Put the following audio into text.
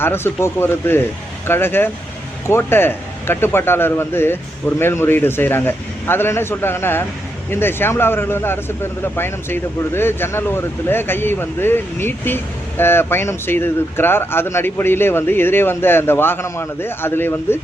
அரசு போக்குவரத்து கழக கோட்ட கட்டுப்பாட்டாளர் வந்து ஒரு மேல்முறையீடு செய்கிறாங்க. அதில் என்ன சொல்கிறாங்கன்னா, இந்த ஷியாம்லா அவர்கள் வந்து அரசு பேருந்தில் பயணம் செய்த பொழுது ஜன்னல் ஓரத்தில் கையை வந்து நீட்டி பயணம் செய்திருக்கிறார். அதன் அடிப்படையிலே வந்து எதிரே வந்த அந்த வாகனமானது அதிலே வந்து